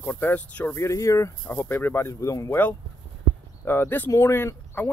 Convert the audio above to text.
Cortez, Short Video here. I hope everybody's doing well. This morning, I want